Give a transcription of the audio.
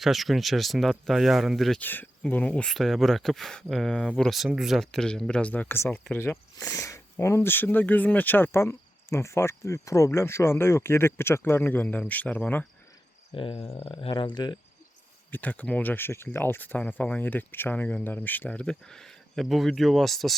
Birkaç gün içerisinde, hatta yarın direkt bunu ustaya bırakıp burasını düzelttireceğim. Biraz daha kısalttıracağım. Onun dışında gözüme çarpan farklı bir problem şu anda yok. Yedek bıçaklarını göndermişler bana. Herhalde bir takım olacak şekilde 6 tane falan yedek bıçağını göndermişlerdi. Bu video vasıtasıyla